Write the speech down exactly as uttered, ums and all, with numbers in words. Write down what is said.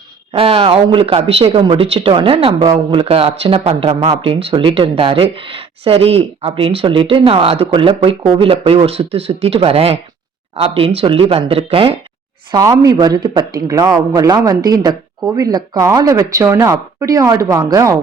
அவங்களுக்கு அபிஷேகம் முடிச்சிட்டோன்னே நம்ம உங்களுக்கு அர்ச்சனை பண்ணுறோமா அப்படின்னு சொல்லிட்டு இருந்தார். சரி அப்படின்னு சொல்லிட்டு நான் அதுக்குள்ளே போய் கோவிலை போய் ஒரு சுற்று சுற்றிட்டு வரேன் அப்படின்னு சொல்லி வந்திருக்கேன். சாமி வருது பார்த்தீங்களா? அவங்கெல்லாம் வந்து இந்த கோவிலில் காலை வச்சோன்னு அப்படி ஆடுவாங்க.